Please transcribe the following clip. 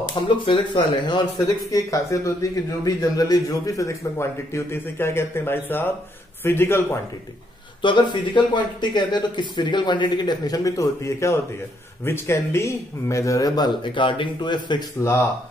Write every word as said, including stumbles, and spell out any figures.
हम लोग फिजिक्स वाले हैं और फिजिक्स की एक खासियत होती है कि जो भी जनरली जो भी फिजिक्स में क्वांटिटी होती है इसे क्या कहते हैं भाई साहब? Physical quantity. तो अगर फिजिकल क्वांटिटी कहते हैं तो किस फिजिकल क्वांटिटी की डेफिनेशन भी तो होती है, क्या होती है? Which can be measurable according to a fixed law.